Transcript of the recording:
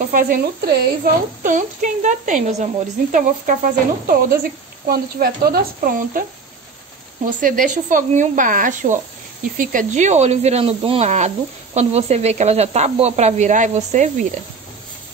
Tô fazendo três, ó, o tanto que ainda tem, meus amores. Então, vou ficar fazendo todas e quando tiver todas prontas, você deixa o foguinho baixo, ó, e fica de olho virando de um lado. Quando você vê que ela já tá boa pra virar, aí você vira.